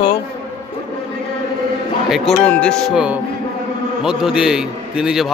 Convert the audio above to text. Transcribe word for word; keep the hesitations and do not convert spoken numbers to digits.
এই করুণ দৃশ্য মধ্য দিয়েই তিনি যে।